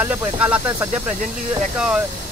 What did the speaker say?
पळय काल आतां सद्या प्रेजेंटली एका.